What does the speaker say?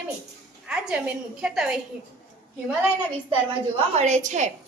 આ જમીન મુખ્યત્વે હિમાલયના વિસ્તારમાં જોવા મળે છે.